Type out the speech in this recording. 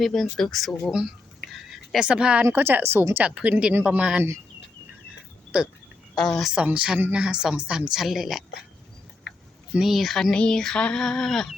ไปเบิ่งตึกสูง แต่สะพานก็จะสูงจากพื้นดินประมาณ ตึก สองชั้นนะคะสองสามชั้นเลยแหละ นี่ค่ะ นี่ค่ะ